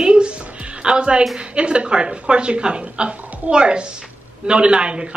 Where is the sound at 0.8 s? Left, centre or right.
Right.